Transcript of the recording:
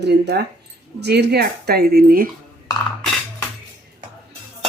ಅದರಿಂದ ಜೀರಿಗೆ ಹಾಕ್ತಾಯಿದ್ದೀನಿ.